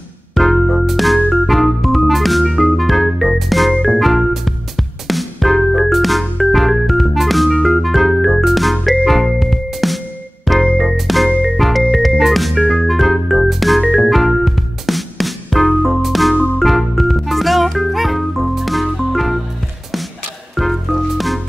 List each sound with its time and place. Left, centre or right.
0.3 s music: centre
0.8 s organ: centre
4.0 s music: centre
6.5 s organ: centre
7.6 s music: centre
20.5 s music: centre